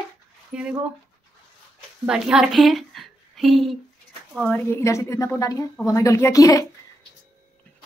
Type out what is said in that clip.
ये देखो बाल्टियाँ रखे हैं ही, और ये इधर से इतना पोट डाली है और वो हमारी ढोलकिया की है।